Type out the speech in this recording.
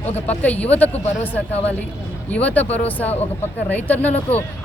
ఒక పక్క యువతకు భరోసా కావాలి, యువత భరోసా, ఒక పక్క రైతన్నలకు.